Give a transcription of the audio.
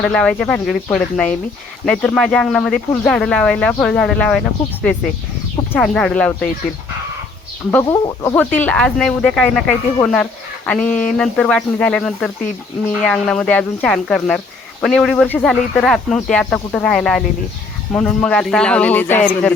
लावायच्या भानगडीत पडत नाही मी, नाहीतर माझ्या अंगणामध्ये फुलझाडं लावायला, फळझाडं लावायला खूप स्पेस आहे, खूप छान झाडं लावता येतील. बघू, होतील, आज नाही उद्या काही ना काही ते होणार. आणि नंतर वाटणी झाल्यानंतर ती मी अंगणामध्ये अजून छान करणार. पण एवढी वर्ष झाली इथं राहत नव्हती, आता कुठं राहायला आलेली, म्हणून मग आता हळूहळू तयारी.